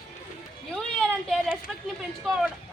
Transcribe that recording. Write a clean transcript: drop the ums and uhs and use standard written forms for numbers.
New year అంటే రెస్పెక్ట్ని పెంచుకోవడం.